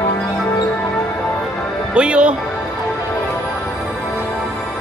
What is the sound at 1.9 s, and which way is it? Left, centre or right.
Speech, centre.